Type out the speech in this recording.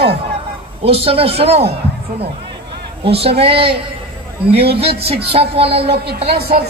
उस समय सुनो सुनो, उस समय नियोजित शिक्षक वाला लोग कितना साल।